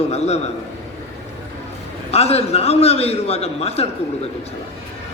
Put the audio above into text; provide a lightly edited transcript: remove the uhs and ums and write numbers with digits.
ಅಲ್ಲ ನಾನು. ಆದರೆ ನಾವು ನಾವೇ ಇರುವಾಗ ಮಾತಾಡ್ಕೊಂಡ್ಬಿಡ್ಬೇಕು ಒಂದ್ಸಲ.